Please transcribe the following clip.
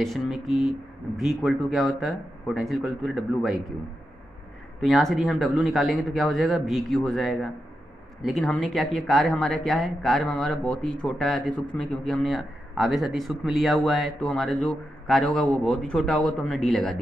Relation में कि V equal to क्या होता है, potential equal to W by Q। तो यहाँ से यदि हम W निकालेंगे तो क्या हो जाएगा, VQ हो जाएगा। लेकिन हमने क्या किया, कार्य हमारा क्या है, कार्य हमारा बहुत ही छोटा है, अति सूक्ष्म है, क्योंकि हमने आवेश अति सूक्ष्म लिया हुआ है, तो हमारा जो कार्य होगा वो बहुत ही छोटा होगा, तो हमने D लगा दिया।